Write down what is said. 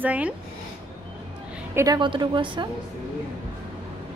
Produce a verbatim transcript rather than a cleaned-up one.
Design. এটা কতটুকু আছে?